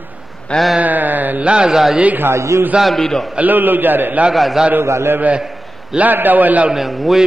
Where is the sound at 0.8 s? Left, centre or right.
Right.